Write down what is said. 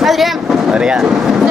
Adrián. Adrián.